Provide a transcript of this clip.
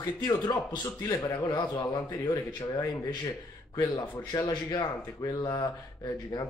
Pochettino troppo sottile paragonato all'anteriore che aveva invece quella forcella gigante, quella gigante.